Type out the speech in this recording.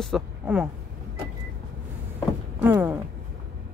어머. 어머.